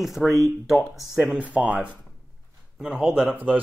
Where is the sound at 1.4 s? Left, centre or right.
Centre.